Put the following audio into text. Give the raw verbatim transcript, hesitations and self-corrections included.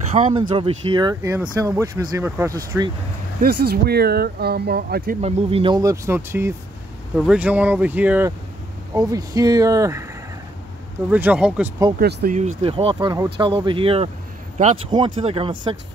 Commons over here and the Salem Witch Museum across the street. This is where um, I taped my movie No Lips, No Teeth. The original one over here. Over here, the original Hocus Pocus. They used the Hawthorne Hotel over here. That's haunted, like on the sixth.